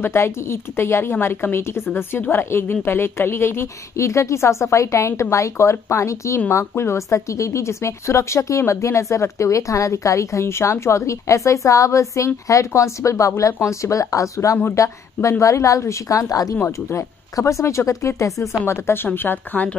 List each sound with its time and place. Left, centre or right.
0.0 s a woman's voice: left
6.5 s a woman's voice: left
10.4 s a woman's voice: left
16.6 s a woman's voice: left
18.7 s speech: left